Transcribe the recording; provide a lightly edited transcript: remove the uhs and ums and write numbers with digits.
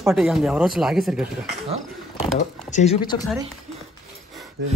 పట్టు ఎవరో వచ్చి లాగేశారు గట్టిగా. చేయి చూపించు ఒకసారి.